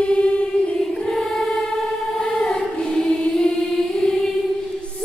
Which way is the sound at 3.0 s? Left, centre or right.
Centre.